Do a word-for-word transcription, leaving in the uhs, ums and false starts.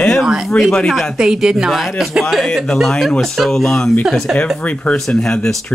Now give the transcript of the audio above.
Not. They did not. Everybody got They did not. That is why the line was so long, because every person had this tree.